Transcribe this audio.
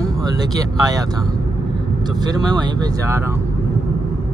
लेके आया था, तो फिर मैं वहीं पे जा रहा हूँ।